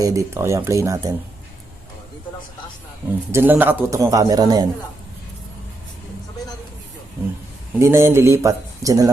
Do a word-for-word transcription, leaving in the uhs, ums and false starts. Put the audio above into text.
Edit. O, yan, play natin. Mm. Diyan lang nakatutok yung camera na yan. Mm. Hindi na yan lilipat. Diyan na lang.